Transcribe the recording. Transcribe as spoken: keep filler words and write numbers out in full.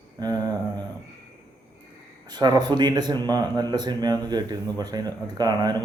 ഷറഫുദ്ദീന്റെ cinema നല്ല സിനിമയാണെന്ന് കേട്ടിരുന്നു. പക്ഷേ അത് കാണാനും.